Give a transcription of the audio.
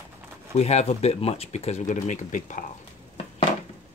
We have a bit much because we're going to make a big pile.